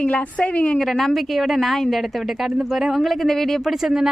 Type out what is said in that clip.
செய்வீங்கிற நம்பிக்கையோட நான் இந்த இடத்த விட்டு கடந்து போகிறேன். உங்களுக்கு இந்த வீடியோ பிடிச்சிருந்ததுன்னா